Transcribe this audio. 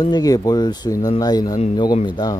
눈여겨볼 수 있는 아이는 요겁니다.